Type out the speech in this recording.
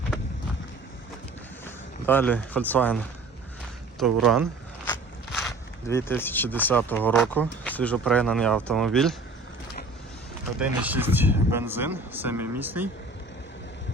Далі Volkswagen Touran 2010 року, свіжопригнаний автомобіль. 1,6 бензин, семимісний.